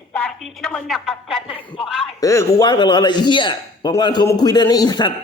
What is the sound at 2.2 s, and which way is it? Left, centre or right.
A man's voice, centre.